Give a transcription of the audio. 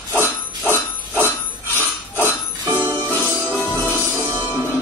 (no speech)